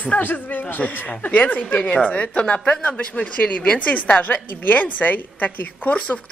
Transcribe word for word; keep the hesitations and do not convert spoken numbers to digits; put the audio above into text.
Staży zwiększyć. Więcej pieniędzy, to na pewno byśmy chcieli więcej staży i więcej takich kursów,